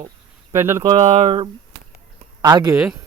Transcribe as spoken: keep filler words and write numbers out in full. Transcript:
প্যান্ডেল করার আগে।